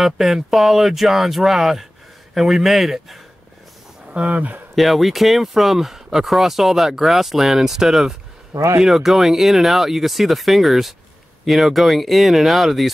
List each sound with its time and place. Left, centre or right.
0.0 s speech: centre
4.1 s speech: centre
4.7 s speech: centre
8.5 s speech: right
8.8 s speech: centre